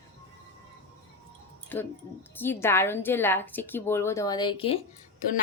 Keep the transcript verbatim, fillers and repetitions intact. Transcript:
তো কি দারুণ যে লাগছে, কি বলবো তোমাদেরকে। তো।